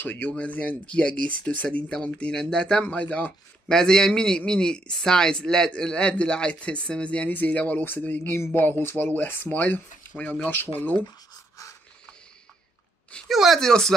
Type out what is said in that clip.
Hogy jó, ez ilyen kiegészítő szerintem, amit én rendeltem, mert ez egy ilyen mini, mini size LED light, hiszem, ez ilyen izére való, szerintem, hogy gimbalhoz való lesz majd, vagy ami hasonló. Jó, lehet, hogy rosszul.